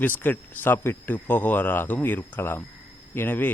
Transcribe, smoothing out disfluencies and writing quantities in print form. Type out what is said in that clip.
Biscuit சாப்பிட்டு போபவர்களாகவும் இருக்கலாம். எனவே.